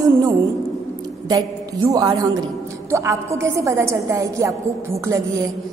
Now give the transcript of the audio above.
You know that you are hungry? तो आपको कैसे पता चलता है कि आपको भूख लगी है?